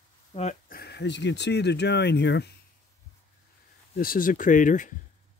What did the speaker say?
But as you can see the drawing here, this is a crater.